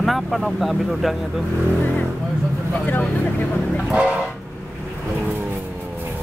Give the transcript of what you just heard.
Kenapa Nok gak ambil udangnya tuh? Jerawatnya udah gede banget ya.